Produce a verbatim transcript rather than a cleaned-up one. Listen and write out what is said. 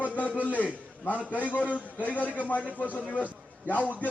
ಇಪ್ಪತ್ನಾಲ್ಕರಲ್ಲಿ ನಾನು ಕೈಗಾರಿ ಕೈಗಾರಿಕೆ ಮಾಡ್ಲಿಕ್ಕೋಸ್ಕರ ನಿವೇಶ ಯಾವ ಉದ್ಯಮ.